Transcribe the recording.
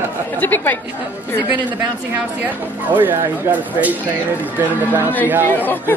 It's a big bite. Has he been in the bouncy house yet? Oh yeah, he's got his face painted. He's been in the bouncy house.